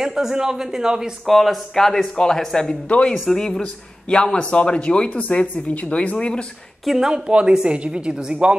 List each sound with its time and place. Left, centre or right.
0.0 s speech: centre
1.2 s speech: centre
2.9 s speech: left
6.9 s a woman's voice: centre